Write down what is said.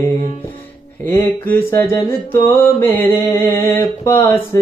एक सजन तो मेरे पास।